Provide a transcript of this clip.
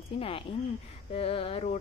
Nain. Road.